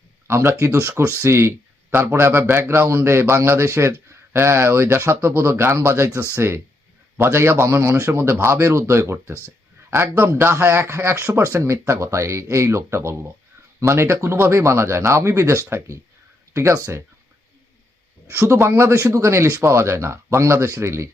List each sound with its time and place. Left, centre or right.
0.3 s a man's voice: right
16.7 s speech: right
18.5 s a man's voice: right